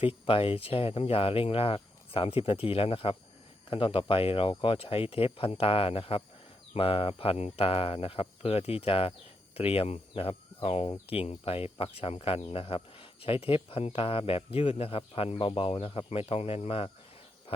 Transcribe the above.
พริกไปแช่น้ำยาเร่งราก 30 นาทีแล้วนะครับ ขั้นตอนต่อไปเราก็ใช้เทปพันตานะครับ มาพันตานะครับ เพื่อที่จะเตรียมนะครับ เอากิ่งไปปักชำกันนะครับ ใช้เทปพันตาแบบยืดนะครับ พันเบาๆนะครับ ไม่ต้องแน่นมาก